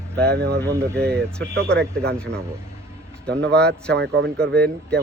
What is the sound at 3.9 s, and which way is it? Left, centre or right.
Speech, right.